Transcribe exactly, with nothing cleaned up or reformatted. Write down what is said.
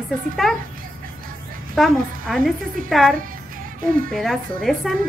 Necesitar. Vamos a necesitar un pedazo de sandía.